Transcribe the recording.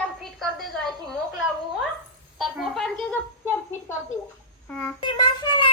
Fit કરી દેજો, અહીંથી મોકલાવું હો. તાર પપ્પાને કહેજો કેમ ફિટ કરી દે. હા.